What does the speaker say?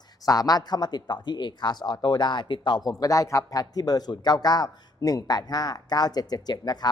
สามารถเข้ามาติดต่อที่ A Class Auto ได้ ติดต่อผมก็ได้ครับ แพทที่เบอร์ 099 185 9777 นะครับ